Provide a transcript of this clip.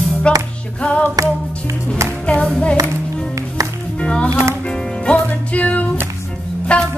From Chicago to LA. More than 2,000.